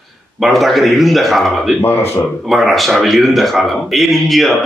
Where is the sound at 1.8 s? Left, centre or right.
Left.